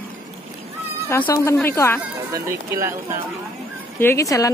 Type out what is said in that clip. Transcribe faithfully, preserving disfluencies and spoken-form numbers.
Langsung ten mriko ah. Mboten riki lah utama. Ya iki jalan.